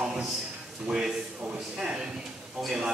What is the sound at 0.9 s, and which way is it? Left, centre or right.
Speech, centre.